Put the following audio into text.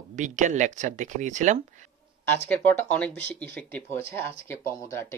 বিজ্ঞান লেকচার দেখে নিয়েছিলাম। আজকের পড়াটা অনেক বেশি ইফেক্টিভ হয়েছে। আজকে পমোদরা।